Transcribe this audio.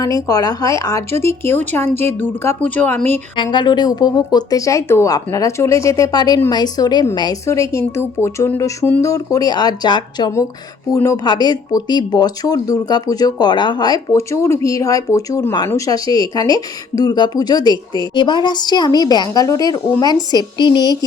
করা হয়। আর যদি কেউ চান যে দুর্গাপুজো আমি ব্যাঙ্গালোরে উপভোগ করতে চাই, তো আপনারা চলে যেতে পারেন মাইসোরে। মাইসোরে কিন্তু প্রচণ্ড সুন্দর করে আর জাঁকজমকপূর্ণভাবে প্রতি বছর দুর্গাপুজো করা হয়, প্রচুর ভিড় হয়, প্রচুর মানুষ আসে এখানে দুর্গাপুজো দেখতে। এবার আসছে আমি ব্যাঙ্গালোরের ওম্যান সেফটি নিয়ে।